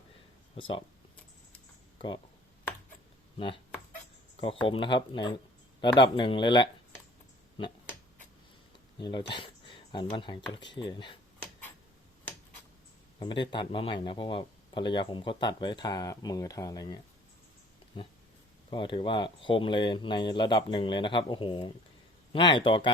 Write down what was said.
ทดสอบ ก็ นะ ก็คมนะครับในระดับหนึ่งเลยแหละ นะ นี่เราจะ หั่นว่านหางจระเข้นะ เราไม่ได้ตัดมาใหม่นะเพราะว่าภรรยาผมเขาตัดไว้ทามือทาอะไรเงี้ย นะ ก็ถือว่าคมเลยในระดับหนึ่งเลยนะครับโอ้โห ง่ายต่อการ